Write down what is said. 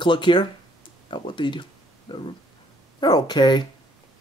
Look here at what they do. They're okay.